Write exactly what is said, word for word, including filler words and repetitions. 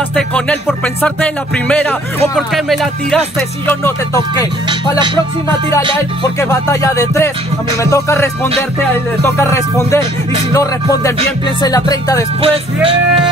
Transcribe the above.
Con él por pensarte en la primera, o por qué me la tiraste si yo no te toqué. A la próxima tírale a él porque es batalla de tres. A mí me toca responderte, a él le toca responder. Y si no responden bien, piensa en la treinta después. Yeah.